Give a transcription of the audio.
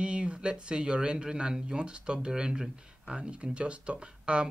If let's say you're rendering and you want to stop the rendering, and you can just stop.